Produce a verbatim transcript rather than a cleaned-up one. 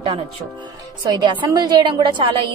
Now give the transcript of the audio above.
అనొచ్చు. సో ఇది అసెంబుల్ చేయడం కూడా చాలా.